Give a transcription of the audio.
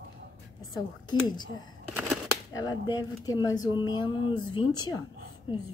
Essa orquídea, ela deve ter mais ou menos uns 20 anos. Uns